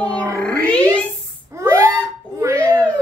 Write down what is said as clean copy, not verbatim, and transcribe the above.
Reese.